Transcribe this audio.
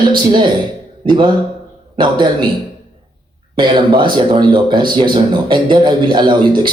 Alam sila eh. Di ba? Now tell me, may alam ba si Attorney Lopez? Yes or no? And then I will allow you to